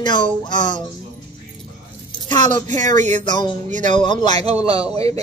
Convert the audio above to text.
Tyler Perry is on, you know, I'm like, hold on, wait a minute.